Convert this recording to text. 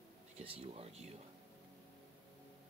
Because you are you.